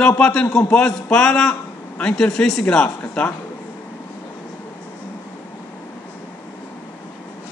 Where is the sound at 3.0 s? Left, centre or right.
Left.